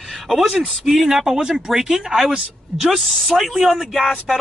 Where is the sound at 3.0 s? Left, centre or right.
Centre.